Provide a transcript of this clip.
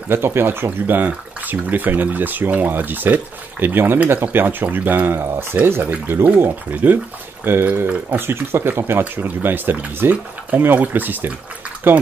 La température du bain, si vous voulez faire une anodisation à 17, eh bien on amène la température du bain à 16 avec de l'eau entre les deux. Ensuite, une fois que la température du bain est stabilisée, on met en route le système. Quand